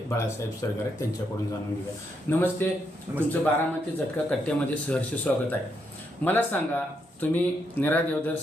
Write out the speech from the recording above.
बाळासाहेब सरगर आहेत, त्यांच्याकडून जाणून घेऊया. नमस्ते, तुमचं बारामती झटका कट्ट्यामध्ये सहर्ष स्वागत आहे. मला सांगा, तुम्ही निरा देवधर.